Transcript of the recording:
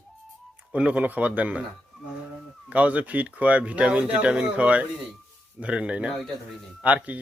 অন্য কোনো খাবার দেন না? না। কাউ যে ফিট খোয়ায়, ভিটামিন টিটামিন খাওয়ায়? ধরি নেই। ধরেন নাই না? না, ওইটা ধরি নেই। আর কি?